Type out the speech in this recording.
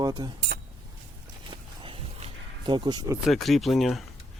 Також оце кріплення.